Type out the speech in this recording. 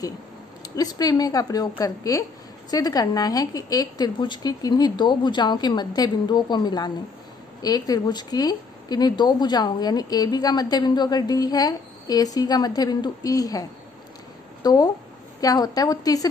इस प्रमेय का प्रयोग करके सिद्ध करना है कि एक त्रिभुज की किन्हीं दो भुजाओं के मध्य बिंदुओं को मिलाने, एक त्रिभुज की किन्हीं दो भुजाओं यानी AB का मध्य बिंदु अगर D है, AC का मध्य बिंदु E है, तो क्या होता है वो तीसरे।